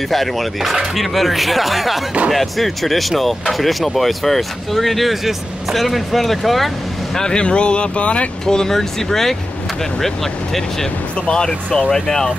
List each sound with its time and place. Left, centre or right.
0.1 s speech: centre
7.2 s speech: centre
8.5 s speech: centre
11.2 s speech: centre